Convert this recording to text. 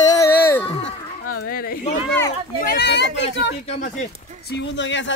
A ver, No, mi respeto para Chitica, más si uno en esa.